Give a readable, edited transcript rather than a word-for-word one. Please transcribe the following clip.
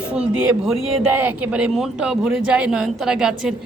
ফুল দিয়ে ভরিয়ে দেয়, একেবারে মনটাও ভরে যায় নয়নতারা গাছের।